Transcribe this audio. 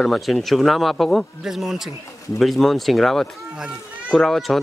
मा छिन। शुभ नाम आपको? बृजमोहन सिंह। बृजमोहन सिंह रावत। हाँ जी। कु रावत छौ?